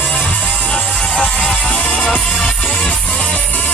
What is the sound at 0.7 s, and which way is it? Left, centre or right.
Music, left.